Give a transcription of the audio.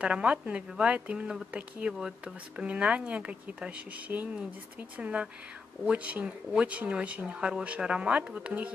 Аромат навевает именно вот такие вот воспоминания, какие-то ощущения. Действительно, очень-очень-очень хороший аромат. Вот у них